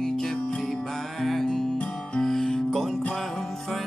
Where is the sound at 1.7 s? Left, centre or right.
Left.